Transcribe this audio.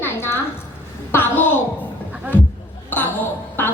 ไหนนะ ป่าโมก ป่าโมก ป่า